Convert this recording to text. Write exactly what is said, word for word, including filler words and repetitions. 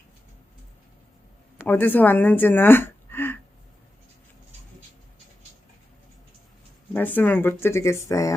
어디서 왔는지는 말씀을 못 드리겠어요.